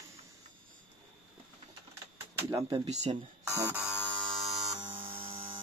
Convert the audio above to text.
Die Lampe ein bisschen.